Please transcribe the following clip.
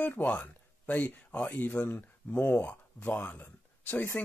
one. They are even more violent. So he thinks